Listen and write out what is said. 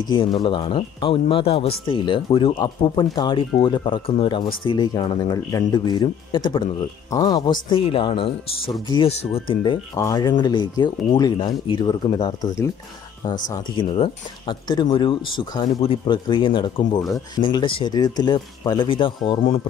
എന്നുള്ളതാണ്. ആ ഉന്മാദാവസ്ഥയിൽ ഒരു അപ്പൂപ്പൻ താടി പോലെ പറക്കുന്ന ഒരു അവസ്ഥയിലേക്കാണ് നിങ്ങൾ രണ്ടുപേരും എത്തപ്പെടുന്നത്. ആ അവസ്ഥയിലാണ് സ്വർഗീയ സുഖത്തിൻ്റെ ആഴങ്ങളിലേക്ക് ഊളിയിടാൻ ഇരുവർക്കും യഥാർത്ഥത്തിൽ സാധിക്കുന്നത്. അത്തരമൊരു സുഖാനുഭൂതി പ്രക്രിയ നടക്കുമ്പോൾ നിങ്ങളുടെ ശരീരത്തിൽ പലവിധ ഹോർമോൺ